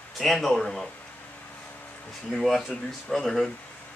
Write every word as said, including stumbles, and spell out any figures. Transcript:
Candle remote. If you watch a Deuce Brotherhood.